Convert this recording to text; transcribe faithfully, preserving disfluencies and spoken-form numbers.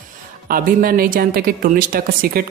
अभी मैं नहीं जानता कि टोनी स्टार्क का सीक्रेट।